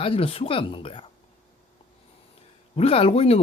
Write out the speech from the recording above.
따질 수가 없는 거야. 우리가 알고 있는.